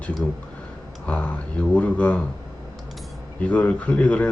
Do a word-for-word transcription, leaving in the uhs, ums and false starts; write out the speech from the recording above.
지금 아, 이 오류가 이걸 클릭을.